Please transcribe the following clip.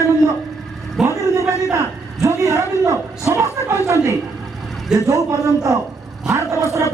ଭଗିନୀ ନିବେଦିତା, ଯୋଗୀ ଅରବିନ୍ଦ ସମସ୍ତେ କହିଛନ୍ତି ଯେ ଯୋଉ ପର୍ଯ୍ୟନ୍ତ ଭାରତବର୍ଷର।